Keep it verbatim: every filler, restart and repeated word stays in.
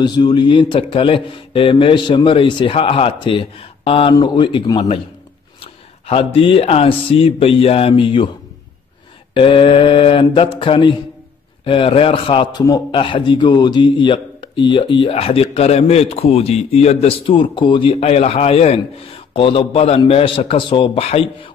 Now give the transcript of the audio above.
Mas-uuliyiinta kale ee meesha maraysay ha ahaatee aanu u igmanay. Haddii aan sii bayaamiyo, dadkani reer Khaatumo axdigoodii iyo iyo iyo axdi qarameedkoodii iyo dastuurkoodii ay lahaayeen, qodobadan meesha ka soo baxay.